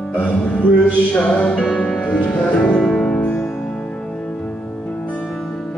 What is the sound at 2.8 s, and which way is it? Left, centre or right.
Music, centre.